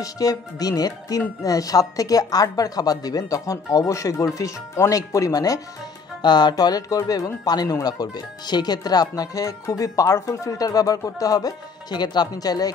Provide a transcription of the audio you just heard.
গোল্ডফিশকে দিনে 7 থেকে 8 বার খাবার দিবেন, তখন অবশ্যই গোল্ডফিশ অনেক পরিমাণে টয়লেট করবে এবং পানি নোংরা করবে। সেই ক্ষেত্রে আপনাকে খুবই পাওয়ারফুল ফিল্টার ব্যবহার করতে হবে। সেক্ষেত্রে আপনি চাইলে